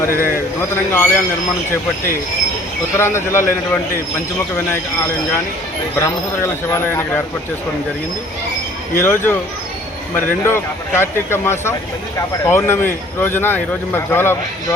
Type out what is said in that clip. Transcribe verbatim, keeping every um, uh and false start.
మరి నూతనంగా ఆలయాల నిర్మాణం చేపట్టి ఉత్తరాంధ్ర జిల్లాలో లేనటువంటి పంచముఖ వినాయక ఆలయం కానీ బ్రహ్మసూత్రగల శివాలయాన్ని ఇక్కడ ఏర్పాటు చేసుకోవడం జరిగింది. ఈరోజు మరి రెండో కార్తీక మాసం పౌర్ణమి రోజున ఈరోజు మరి జ్వాల.